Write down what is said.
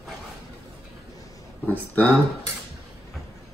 Ahí está.